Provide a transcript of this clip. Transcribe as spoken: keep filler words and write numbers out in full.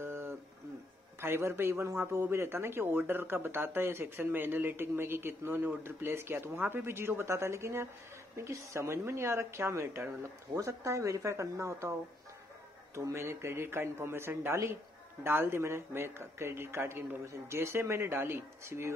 Fibre पे even वहाँ पे वो भी रहता ना कि ऑर्डर का बताता है सेक्शन में एनालिटिक में कि कितनों ने ऑर्डर प्लेस किया, तो वहाँ पे भी जीरो बताता है। लेकिन यार मैं कि समझ में नहीं आ रहा क्या मैटर, मतलब हो सकता है वेरीफाई करना होता हो। तो मैंने credit card information डाली, डाल दी मैंने, मैं क्रेडिट कार्ड की इन्फॉर्मेशन जैसे मैंने डाली, सी वी।